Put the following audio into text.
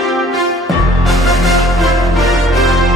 (no speech)